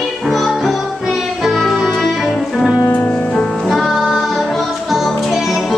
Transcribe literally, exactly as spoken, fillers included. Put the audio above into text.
Pod oknem maj. Na rozloučení.